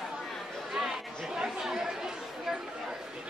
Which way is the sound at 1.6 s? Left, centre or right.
Centre.